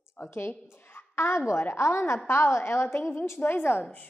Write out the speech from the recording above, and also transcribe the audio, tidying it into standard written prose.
Ok? Agora, a Ana Paula, ela tem 22 anos.